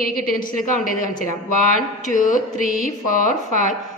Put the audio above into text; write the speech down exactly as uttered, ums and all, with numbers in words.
കിട്ടി. Teacher count ചെയ്ത് കാണിച്ചു തരാം. One two three four five.